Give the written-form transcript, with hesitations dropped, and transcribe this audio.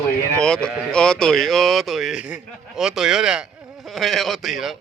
โอโอตุ๋ยโอตุ๋ยโอตุ๋ยวะเนี่ยไม่ใช่โอตุ๋ยแล้ว